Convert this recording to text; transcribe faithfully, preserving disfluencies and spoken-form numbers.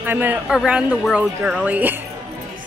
I'm an around the world girly.